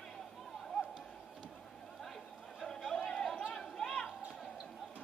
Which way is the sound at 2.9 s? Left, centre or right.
Centre.